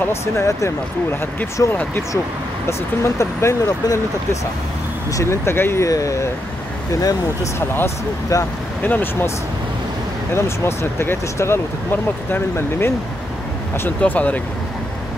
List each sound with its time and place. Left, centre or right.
0.1 s speech: left
3.0 s speech: left
5.9 s speech: left
6.9 s speech: left
7.5 s speech: left
8.8 s speech: left
10.3 s speech: left
13.8 s speech: left